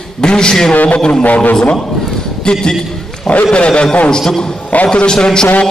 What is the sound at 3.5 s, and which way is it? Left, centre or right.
Speech, left.